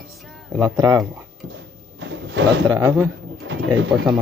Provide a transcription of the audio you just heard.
Ela trava. Ela trava. E aí o porta-malas.